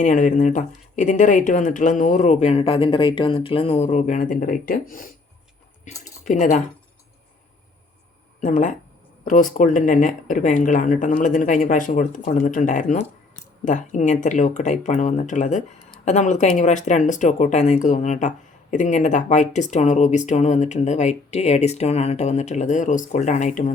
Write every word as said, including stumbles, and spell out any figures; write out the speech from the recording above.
ഇങ്ങനെയാണ് വരുന്നത് കേട്ടോ. ഇതിന്റെ റേറ്റ് വന്നിട്ടുള്ളത് നൂറ് രൂപയാണ് കേട്ടോ. അതിന്റെ റേറ്റ് വന്നിട്ടുള്ളത് നൂറ് രൂപയാണ് ഇതിന്റെ റേറ്റ്. പിന്നെ ഇതാ നമ്മളെ റോസ് ഗോൾഡിന്റെ തന്നെ ഒരു ബാങ്കിളാണ് കേട്ടോ. നമ്മളിതിന് കഴിഞ്ഞ പ്രാവശ്യം കൊടുത്ത് കൊണ്ടുവന്നിട്ടുണ്ടായിരുന്നു. ഇതാ ഇങ്ങനത്തെ ലോക്ക് ടൈപ്പാണ് വന്നിട്ടുള്ളത്. അത് നമ്മൾ കഴിഞ്ഞ പ്രാവശ്യത്തെ രണ്ട് സ്റ്റോക്ക് ഔട്ടായെന്ന് എനിക്ക് തോന്നുന്നു കേട്ടോ. ഇതിങ്ങനെ ഇതാ white stone, Ruby stone വന്നിട്ടുണ്ട്. White A D stone ആണ് കേട്ടോ വന്നിട്ടുള്ളത്. Rose ഗോൾഡാണ് item.